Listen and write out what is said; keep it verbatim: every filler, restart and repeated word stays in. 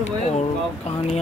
और कहानियाँ।